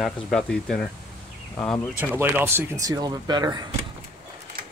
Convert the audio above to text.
Now because we're about to eat dinner. Let me turn the light off so you can see it a little bit better.